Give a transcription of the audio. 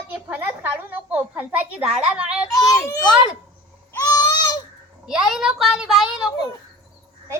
ते फणस काढू नको, फणसाची झाडा नाही ती. सोड. याई नको आणि बाई नको.